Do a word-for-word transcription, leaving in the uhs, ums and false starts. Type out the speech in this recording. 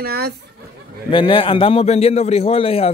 Vene, andamos vendiendo frijoles.